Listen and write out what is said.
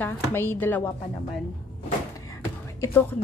May dalawa pa naman. Ito.